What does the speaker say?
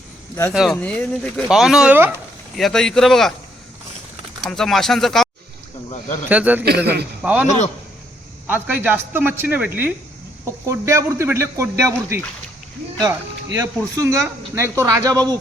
हो. भावानो, हे बघ, हे आता इकडं बघा, आमचा माशांचं काम. भावानो, आज काही जास्त मच्छी नाही भेटली, पण कोड्यापुरती भेटली, कोड्यापुरती. हा, हे फुरसुंग नाही तो राजा बाबू.